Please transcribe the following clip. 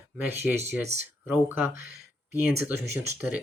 Mech Jeździec Rołka 584.